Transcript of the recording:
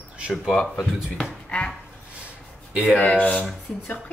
Je sais pas, pas tout de suite. Ah. Et c'est une surprise.